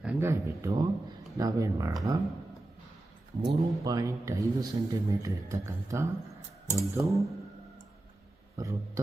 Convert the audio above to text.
ಹಂಗಾಗಿಬಿಟ್ಟು ನಾವೇನು ಮಾಡೋಣ? 3.5 ಸೆಂಟಿಮೀಟ್ರ್ ಇರ್ತಕ್ಕಂಥ ಒಂದು ವೃತ್ತ.